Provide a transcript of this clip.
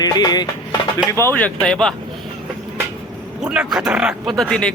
Ready आहे. तुम्ही पाहू शकताय बा, पूर्ण खतरनाक पद्धतीने.